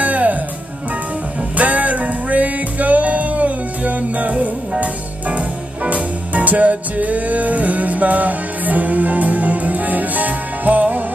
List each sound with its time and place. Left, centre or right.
0.0 s music: right
1.6 s music: right
5.9 s music: right